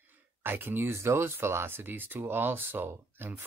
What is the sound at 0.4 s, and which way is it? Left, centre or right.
Speech, right.